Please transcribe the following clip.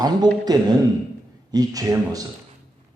반복되는 이 죄의 모습.